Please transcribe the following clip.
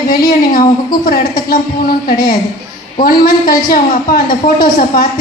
வெளியே நீங்கள் அவங்க கூப்பிட்ற இடத்துக்குலாம் போகணுன்னு கிடையாது. 1 மந்த் கழித்து அவங்க அப்பா அந்த ஃபோட்டோஸை பார்த்து.